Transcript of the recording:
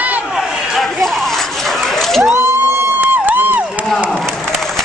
Great job.